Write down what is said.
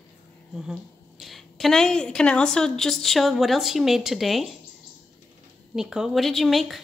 Can I also just show what else you made today? Nico, what did you make?